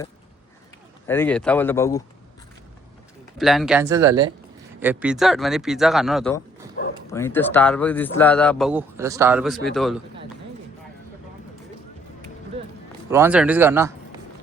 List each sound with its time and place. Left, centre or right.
1.0 s speech: centre
3.3 s speech: centre
6.8 s bow-wow: left
7.1 s speech: centre
13.1 s speech: centre